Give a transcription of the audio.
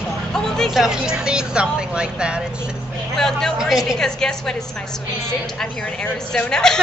Oh, well, thank you. So if you see something like that, it's just... Well, no worries, because guess what? It's my swimming suit. I'm here in Arizona.